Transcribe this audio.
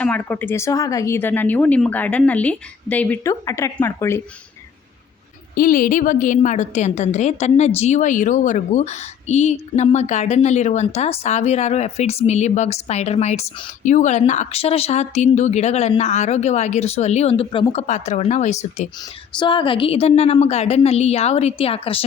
ಮಾಡಿಕೊಟ್ಟಿದೆ. ಸೊ ಹಾಗಾಗಿ ಇದನ್ನು ನೀವು ನಿಮ್ಮ ಗಾರ್ಡನ್ನಲ್ಲಿ ದಯವಿಟ್ಟು ಅಟ್ರ್ಯಾಕ್ಟ್ ಮಾಡ್ಕೊಳ್ಳಿ. ಈ ಲೇಡಿ ಬಗ್ ಏನು ಮಾಡುತ್ತೆ ಅಂತಂದರೆ, ತನ್ನ ಜೀವ ಇರೋವರೆಗೂ ಈ ನಮ್ಮ ಗಾರ್ಡನ್ನಲ್ಲಿರುವಂಥ ಸಾವಿರಾರು aphids, mealybug, spider mites ಇವುಗಳನ್ನು ಅಕ್ಷರಶಃ ತಿಂದು ಗಿಡಗಳನ್ನು ಆರೋಗ್ಯವಾಗಿರಿಸುವಲ್ಲಿ ಒಂದು ಪ್ರಮುಖ ಪಾತ್ರವನ್ನು ವಹಿಸುತ್ತೆ. ಸೊ ಹಾಗಾಗಿ ಇದನ್ನು ನಮ್ಮ ಗಾರ್ಡನ್ನಲ್ಲಿ ಯಾವ ರೀತಿ ಆಕರ್ಷಣೆ.